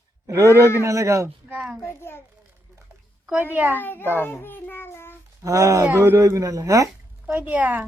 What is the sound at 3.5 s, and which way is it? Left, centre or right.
Speech, right.